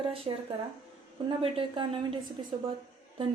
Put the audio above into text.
करा, शेअर करा. पुन्हा भेटू एका नवीन रेसिपीसोबत. धन्यवाद.